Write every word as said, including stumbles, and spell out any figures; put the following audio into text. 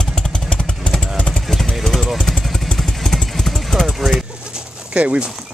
And uh, just made a little, little carburetor. Okay, we've